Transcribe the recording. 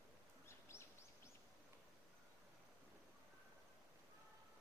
(no speech)